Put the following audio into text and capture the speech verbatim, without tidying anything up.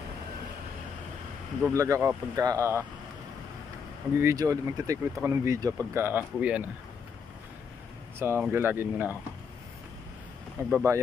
Mag-vlog ako pagka uh, mag-video ulit, magte-take ulit ako ng video pagka uh, uwi na. So maglalagin muna ako. Magbabayad.